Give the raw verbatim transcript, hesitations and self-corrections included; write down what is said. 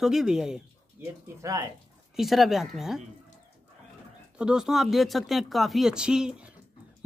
होगी भैया ये? ये तीसरा है, तीसरा ब्यांत में है। तो दोस्तों आप देख सकते हैं काफ़ी अच्छी।